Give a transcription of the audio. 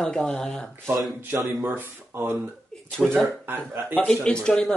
Guy I am. Follow Johnny Murph on Twitter. It's Johnny.